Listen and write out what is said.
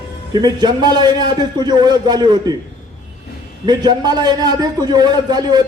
की मी जन्माला येण्याआधीच तुझी ओळख झाली होती, मी जन्माला येण्याआधीच तुझी ओळख झाली होती.